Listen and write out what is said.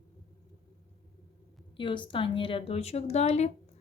І останній рядочок далі.